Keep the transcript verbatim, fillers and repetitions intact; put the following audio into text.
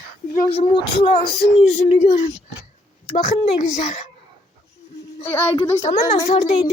Biraz mutlansın, yüzünü görün. Bakın ne güzel. Ay, arkadaşlar Ama nazar değdi.